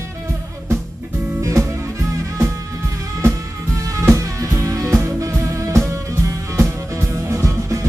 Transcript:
(no speech)